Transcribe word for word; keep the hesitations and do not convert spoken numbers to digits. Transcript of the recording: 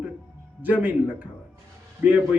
જમીન લખાવાની. બે ભાઈ.